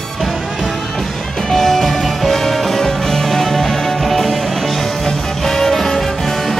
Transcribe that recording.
(no speech)